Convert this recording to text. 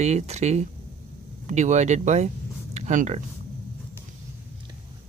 3 divided by 100.